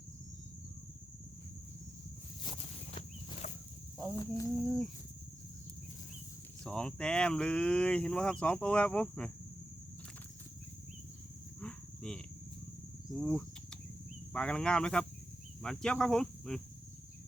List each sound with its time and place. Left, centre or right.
2.4 s a sound: left
3.9 s speech: centre
6.7 s speech: centre
11.6 s livestock: centre
13.1 s cricket: centre
14.3 s speech: centre